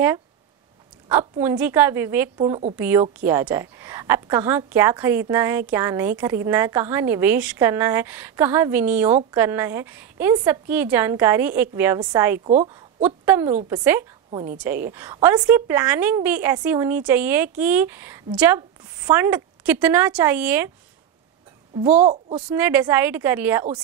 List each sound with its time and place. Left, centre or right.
1.0 s a woman's voice: centre
12.4 s speech: right
13.0 s a woman's voice: centre
21.7 s speech: right
22.5 s a woman's voice: centre